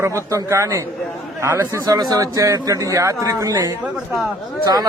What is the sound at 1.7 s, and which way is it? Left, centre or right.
Speech, right.